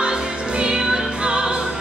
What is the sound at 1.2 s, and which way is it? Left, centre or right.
Opera, right.